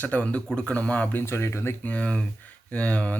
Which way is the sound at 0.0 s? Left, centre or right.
Left.